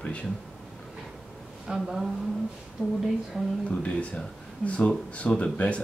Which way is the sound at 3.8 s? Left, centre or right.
Left.